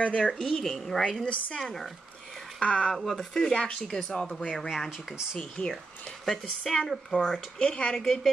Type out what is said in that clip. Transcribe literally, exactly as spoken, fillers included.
They're eating, right in the center. Uh, well, the food actually goes all the way around, you can see here. But the center part, it had a good bit.